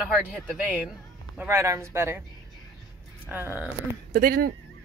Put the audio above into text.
Hard to hit the vein. My right arm's better. But they didn't.